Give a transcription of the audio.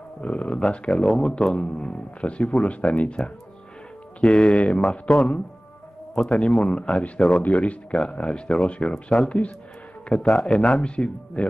Δάσκαλό μου, τον Θρασίβουλο Στανίτσα. Και με αυτόν, όταν ήμουν αριστερό, διορίστηκα αριστερός ιεροψάλτης, κατά 1,5